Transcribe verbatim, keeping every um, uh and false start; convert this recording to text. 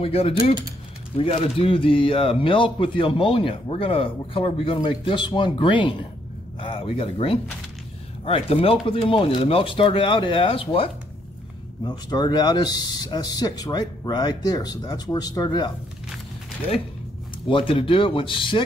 We gotta do, we gotta do the uh, milk with the ammonia. We're gonna, what color are we gonna make this one? Green. Ah, we got a green. All right, the milk with the ammonia. The milk started out as what? Milk started out as, as six, right? Right there. So that's where it started out. Okay. What did it do? It went six.